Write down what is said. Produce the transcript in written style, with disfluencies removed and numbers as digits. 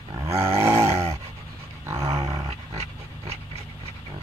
(no speech)